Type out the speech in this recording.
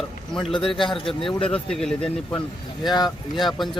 म्हटलं तरी काय हरकत नाही, एवढे रस्ते केले त्यांनी. पण ह्या ह्या पंच.